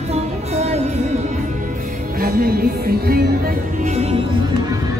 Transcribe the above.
可貴，眼淚你是聽不見。